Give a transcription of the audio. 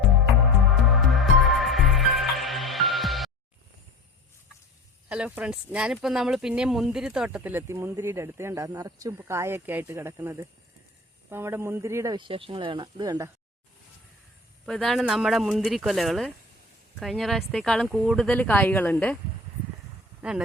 Hello friends, ഞാനിപ്പോൾ നമ്മൾ പിന്നെ മുന്തിരിത്തോട്ടത്തിലെത്തി. മുന്തിരിയുടെ അടുത്ത് കണ്ട നിറച്ചും കായൊക്കെ ആയിട്ട് കിടക്കുന്നത്. അപ്പോൾ നമ്മുടെ മുന്തിരിയുടെ വിശേഷങ്ങൾ കാണാം. ഇത് കണ്ട, അപ്പോൾ ഇതാണ് നമ്മുടെ മുന്തിരിക്കൊലകൾ. കഴിഞ്ഞ പ്രാവശ്യത്തേക്കാളും കൂടുതൽ കായ്കളുണ്ട്. ഇതുണ്ട്.